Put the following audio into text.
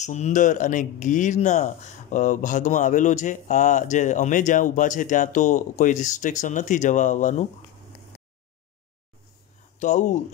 સુંદર અને ગીરના ભાગમાં આવેલો છે. આ જે અમે જ્યાં ઊભા છે ત્યાં તો કોઈ રિસ્ટ્રિક્શન નથી જવા આવવાનું. તો આવું.